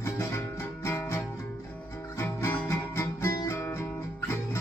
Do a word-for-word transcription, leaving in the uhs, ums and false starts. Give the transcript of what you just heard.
(no speech)